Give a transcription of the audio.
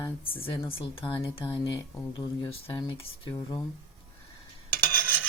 Ben size nasıl tane tane olduğunu göstermek istiyorum.